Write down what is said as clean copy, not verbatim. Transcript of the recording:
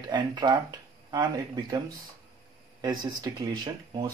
Entrapped and it becomes a cystic lesion.